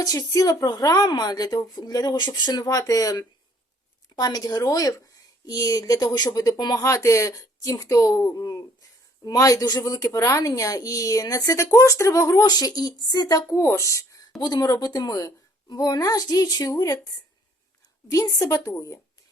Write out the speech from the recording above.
Ціла програма для того, щоб вшанувати пам'ять героїв і для того, щоб допомагати тим, хто має дуже велике поранення. І на це також треба гроші, і це також будемо робити ми. Бо наш діючий уряд, він саботує.